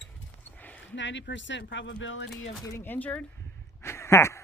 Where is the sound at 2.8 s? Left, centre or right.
Left.